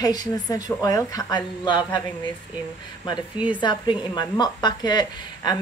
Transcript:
Essential oil. I love having this in my diffuser, putting it in my mop bucket.